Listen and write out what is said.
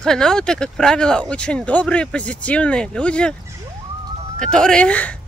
Психонауты, как правило, очень добрые, позитивные люди, которые